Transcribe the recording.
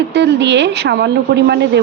তেল দিয়ে সামান্য পরিমাণে দেব।